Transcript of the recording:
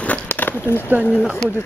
В этом здании находится.